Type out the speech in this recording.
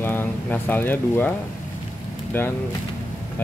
Tulang nasalnya dua dan.